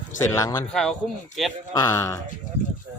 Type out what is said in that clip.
เส้นหลังมัน ข่าวคุ้มเก็ต อ่า